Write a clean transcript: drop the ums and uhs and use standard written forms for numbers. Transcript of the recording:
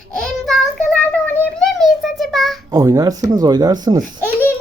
Dalgalarla oynayabilir miyiz acaba? Oynarsınız, oynarsınız. Elini.